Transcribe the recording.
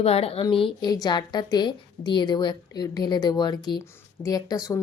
এবার আমি এই জারটাতে দিয়ে দেবো, ঢেলে দেবো আর কি। দিয়ে একটা সুন্দর।